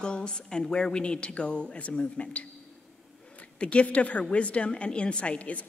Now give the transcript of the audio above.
And where we need to go as a movement. The gift of her wisdom and insight is